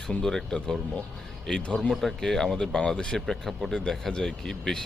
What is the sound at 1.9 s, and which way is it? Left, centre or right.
Speech, centre.